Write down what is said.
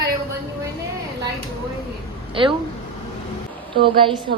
એવું બન્યું હોય ને લાઈટ હોય. એવું તો ગાઈસ.